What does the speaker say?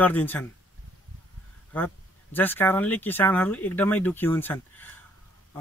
गरिदिन्छन् र जस कारणले किसानहरू एकदमै दुखी हुन्छन्।